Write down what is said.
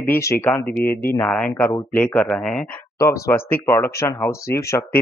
भी श्रीकांत द्विवेदी नारायण का role play कर रहे हैं। तो अब स्वस्तिक प्रोडक्शन हाउस शिव शक्ति।